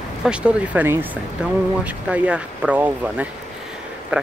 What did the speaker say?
Faz toda a diferença. Então acho que tá aí a prova, né? Pra